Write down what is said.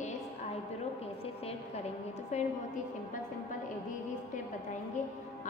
Eyebrow कैसे set करेंगे। तो फ्रेंड बहुत ही simple simple easy easy step बताएंगे।